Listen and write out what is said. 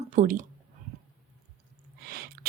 Puri.